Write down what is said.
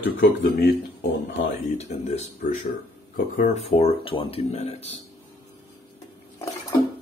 To cook the meat on high heat in this pressure cooker for 20 minutes.